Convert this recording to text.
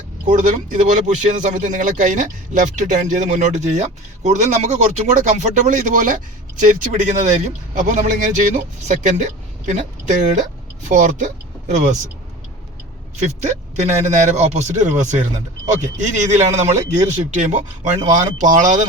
കൂടുതലും ഇതുപോലെ പുഷ് ചെയ്യുന്ന സമയത്ത് നിങ്ങളെ കൈനെ ലെഫ്റ്റ് ടേൺ ചെയ്ത് മുന്നോട്ട് ചെയ്യാം. കൂടുതൽ നമുക്ക് കുറച്ചും കൂടെ കംഫർട്ടബിൾ ഇതുപോലെ ചെരിച്ച് പിടിക്കുന്നതായിരിക്കും. അപ്പോൾ നമ്മളിങ്ങനെ ചെയ്യുന്നു, സെക്കൻഡ്, പിന്നെ third, fourth, reverse, fifth, പിന്നെ അതിന്റെ നേരെ ഓപ്പോസിറ്റ് റിവേഴ്സ് വരുന്നുണ്ട്. ഓക്കെ, ഈ രീതിയിലാണ് നമ്മൾ ഗിയർ ഷിഫ്റ്റ് ചെയ്യുമ്പോൾ വാഹനം പാളാതെ.